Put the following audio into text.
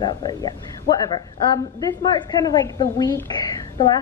But yeah, whatever. This marks kind of like the last